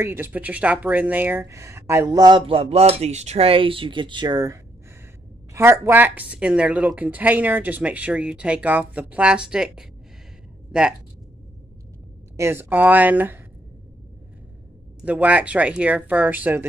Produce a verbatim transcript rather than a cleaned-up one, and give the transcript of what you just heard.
You just put your stopper in there. I love, love, love these trays. You get your heart wax in their little container. Just make sure you take off the plastic that is on the wax right here first so that